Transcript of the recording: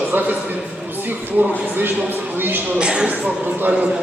Захист від усіх форм фізичного, психологічного насильства, брутального.